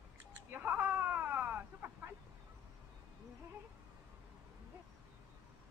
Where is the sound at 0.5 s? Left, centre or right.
Right.